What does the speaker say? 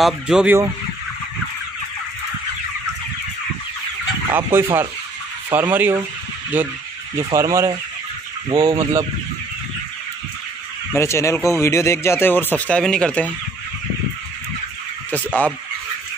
आप जो भी हो, आप कोई फार्मर ही हो, जो फार्मर है वो मतलब मेरे चैनल को वीडियो देख जाते हैं और सब्सक्राइब ही नहीं करते हैं। तो आप।